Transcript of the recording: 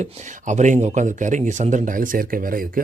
அவரே இங்கே உட்காந்துருக்காரு. இங்கே சந்திரன் ராகு சேர்க்கை வேற இருக்குது.